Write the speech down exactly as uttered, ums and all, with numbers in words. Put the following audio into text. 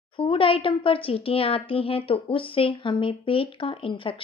Food item पर चींटियाँ आती हैं तो उससे हमें पेट का इन्फेक्शन।